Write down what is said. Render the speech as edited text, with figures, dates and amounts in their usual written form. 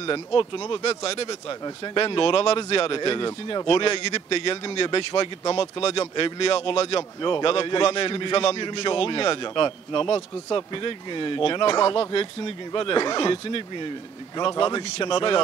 Olsun bu vesaire vesaire. Ben de oraları ziyaret ederim. Oraya gidip de geldim diye beş vakit namaz kılacağım, evliya olacağım. Yok, ya da Kur'an ehli bir falan bir şey olmayacağım. Ya, namaz kılsak bile Cenab-ı Allah hepsini böyle şeysini günahlarını bir kenara.